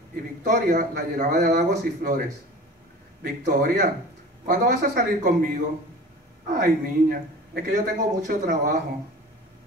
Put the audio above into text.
Y Victoria la llenaba de halagos y flores. Victoria, ¿cuándo vas a salir conmigo? Ay, niña, es que yo tengo mucho trabajo.